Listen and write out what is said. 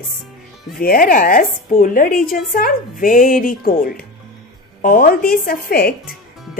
Whereas polar regions are very cold. All these affect the